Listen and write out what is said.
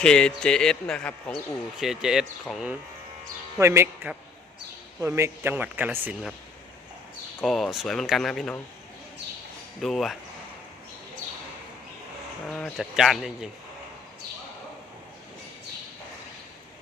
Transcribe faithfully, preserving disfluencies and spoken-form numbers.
เค เจ เอส นะครับของอู่ เค เจ เอส ของ ห้วยเม็กครับ ห้วยเม็กจังหวัดกาฬสินธุ์ครับ ก็สวยเหมือนกันครับพี่น้อง ดูอ่ะ อ่าจัดจ้านจริงๆ